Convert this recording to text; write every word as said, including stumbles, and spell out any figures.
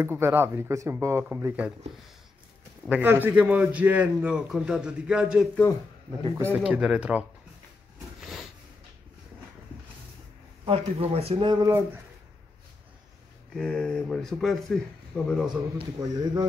Recuperabili, così un po' complicati. Perché Altri che G N con tanto di gadget. Perché questo è chiedere troppo. Altri Promise Neverland che me li sono persi. Vabbè, no, sono tutti qua gli.